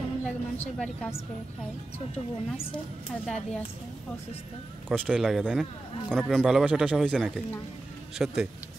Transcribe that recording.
কেমন লাগে, মানুষের বাড়ি কাজ করে খায়। ছোট বোন আছে আর দাদি আছে অসুস্থ। কষ্টই লাগে তাই না? কোনো প্রেম ভালোবাসা টাসা হয়েছে নাকি? না। সত্যি?